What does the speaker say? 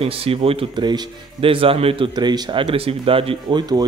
Defensivo 8-3, desarme 8-3, agressividade 8-8.